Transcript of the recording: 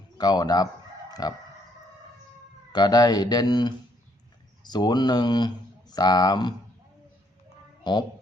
9ดับครับ ก็ได้เด่น 0 1 3 6